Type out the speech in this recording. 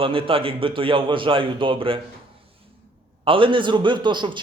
Не так, якби то я вважаю добре. Але не зробив то, що